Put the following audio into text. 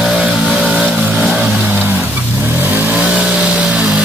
(no speech)